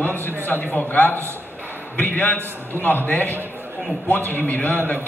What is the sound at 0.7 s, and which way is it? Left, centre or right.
A man's voice, left.